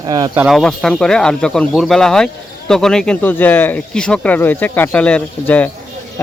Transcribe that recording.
তারা অবস্থান করে। আর যখন ভোরবেলা হয় তখনই কিন্তু যে কৃষকরা রয়েছে কাঁঠালের যে